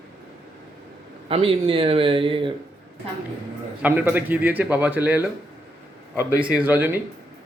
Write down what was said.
আমি সামনের পাতে ঘি দিয়েছে, বাবা চলে এলো। অদ্বৈ শেষ রজনী।